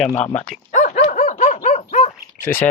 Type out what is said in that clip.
Mga kamatik. So,